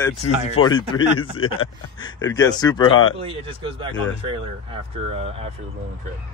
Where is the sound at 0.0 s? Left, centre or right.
Centre.